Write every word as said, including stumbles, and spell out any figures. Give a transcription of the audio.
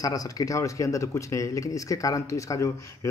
सारा सर्किट है और इसके अंदर तो कुछ नहीं है, लेकिन इसके कारण तो इसका जो।